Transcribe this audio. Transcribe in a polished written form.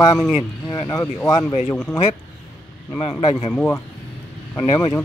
30.000, nó hơi bị oan về dùng không hết, nhưng mà cũng đành phải mua. Còn nếu mà chúng